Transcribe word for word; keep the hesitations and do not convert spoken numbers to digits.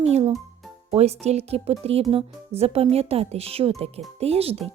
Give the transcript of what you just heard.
Ось тільки потрібно запам'ятати, що таке тиждень.